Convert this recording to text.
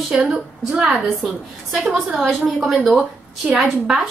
Puxando de lado, assim. Só que a moça da loja me recomendou tirar de baixo.